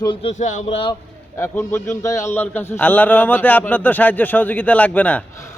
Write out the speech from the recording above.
চলতেছে। আমরা এখন পর্যন্ত আল্লাহর কাছে আল্লাহর রহমতে আপনার তো সাহায্য সহযোগিতা লাগবে না।